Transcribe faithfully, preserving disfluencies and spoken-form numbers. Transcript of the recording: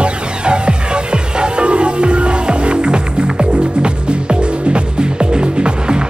(no speech)